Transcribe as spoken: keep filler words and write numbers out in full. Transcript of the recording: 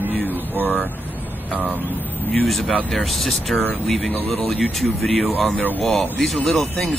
New, or um, news about their sister leaving a little YouTube video on their wall. These are little things.